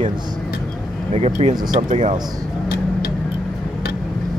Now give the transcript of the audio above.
Megaprians or something else.